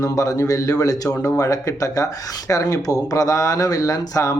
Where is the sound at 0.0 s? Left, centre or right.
Left.